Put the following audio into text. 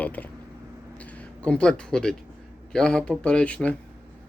В комплект входить тяга поперечна.